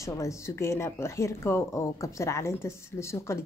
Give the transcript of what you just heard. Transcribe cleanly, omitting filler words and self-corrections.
Sugeynaa xirka oo kabsar caleentaas lasoo qali.